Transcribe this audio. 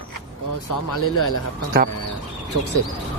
ก็ซ้อมมาเรื่อยๆแล้วครับตั้งแต่ชกเสร็จ